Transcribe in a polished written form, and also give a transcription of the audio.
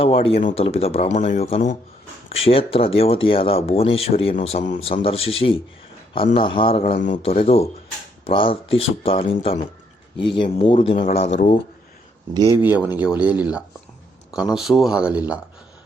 ವಾಡಿಯನ್ನು ತಲುಪಿದ ಬ್ರಾಹ್ಮಣ ಯುವಕನು ಕ್ಷೇತ್ರ ದೇವತೆಯಾದ ಭುವನೇಶ್ವರಿಯನ್ನು ಸಂದರ್ಶಿಸಿ ಅನ್ನ ಆಹಾರಗಳನ್ನು ತೊರೆದು ಪ್ರಾರ್ಥಿಸುತ್ತಾ ನಿಂತನು. ಹೀಗೆ 3 ದಿನಗಳಾದರೂ ದೇವಿ ಅವನಿಗೆ ಒಲಿಯಲಿಲ್ಲ, ಕನಸೂ ಆಗಲಿಲ್ಲ.